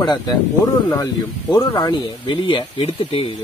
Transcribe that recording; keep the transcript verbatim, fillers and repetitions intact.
படாத ஒரு ஒரு நாள்லயும் ஒரு ஒரு ராணியை வெளியே எடுத்துட்டே இரு.